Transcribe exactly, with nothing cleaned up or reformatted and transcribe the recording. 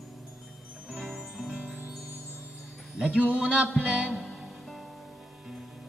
La lluna plena.